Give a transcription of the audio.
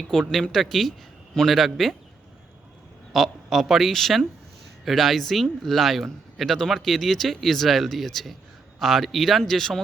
Code নেমটা কি মনে রাখবে? Operation rising lion. এটা তোমার কে দিয়েছে? ইসরায়েল দিয়েছে। আর ইরান যে সমস্ত